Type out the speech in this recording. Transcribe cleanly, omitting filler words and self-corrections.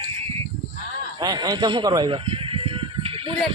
અહીં તમે શું કરવા આવ્યા? બુલેટ.